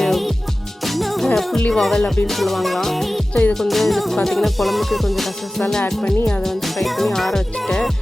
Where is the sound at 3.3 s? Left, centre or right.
Left.